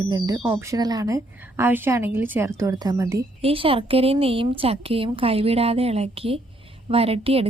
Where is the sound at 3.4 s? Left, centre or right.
Right.